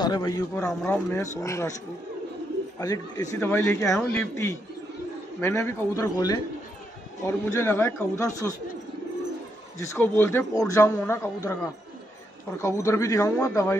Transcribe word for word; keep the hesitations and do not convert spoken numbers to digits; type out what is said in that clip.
सारे भाइयों को राम राम। मैं सोनू राजपूत आज एक ऐसी दवाई लेके आया हूँ, लीव टी। मैंने अभी कबूतर खोले और मुझे लगा है कबूतर सुस्त, जिसको बोलते हैं पोट जाम होना कबूतर का। और कबूतर भी दिखाऊंगा, दवाई।